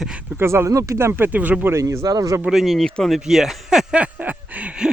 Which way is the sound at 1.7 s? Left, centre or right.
Right.